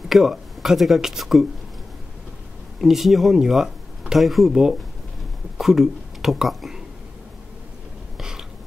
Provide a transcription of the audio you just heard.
今日は風がきつく、西日本には台風も来るとか。